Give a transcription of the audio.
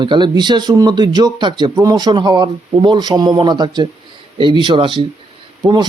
বিশেষ উন্নতির যোগ থাকছে, প্রমোশন হওয়ার প্রবল সম্ভাবনা থাকছে এই বৃষ রাশির। প্রমোশন।